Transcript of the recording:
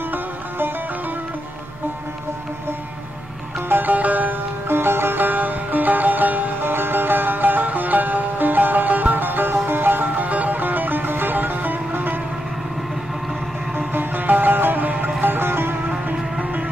(no speech)